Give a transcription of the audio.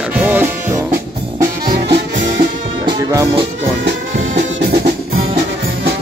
Agosto. Y aquí vamos con.